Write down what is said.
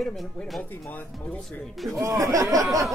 Wait a minute, wait a minute. Multi-screen. Oh, yeah.